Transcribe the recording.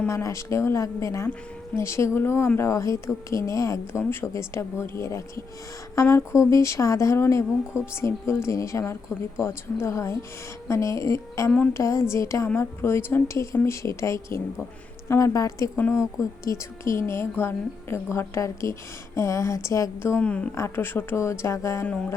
মেহমান আসলেও লাগবে না, সেগুলোও আমরা অহেতুক কিনে একদম শোকেসটা ভরিয়ে রাখি। আমার খুবই সাধারণ এবং খুব সিম্পল জিনিস আমার খুবই পছন্দ হয়, মানে এমনটা যেটা আমার প্রয়োজন ঠিক আমি সেটাই কিনবো। আমার বাড়তি কোনো কিছু কিনে ঘরটা আর কি হচ্ছে একদম আটোসাঁটো জায়গা নোংরা।